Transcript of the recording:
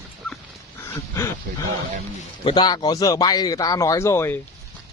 Người ta có giờ bay thì người ta nói rồi.